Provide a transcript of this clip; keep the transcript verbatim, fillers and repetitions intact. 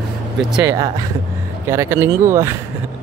B C A kayak rekening gua.